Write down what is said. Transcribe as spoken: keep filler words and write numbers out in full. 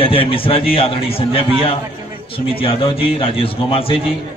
अजय मिश्रा जी, आदरणीय संजय भैया, सुमित यादव जी, राजेश गोमासे जी।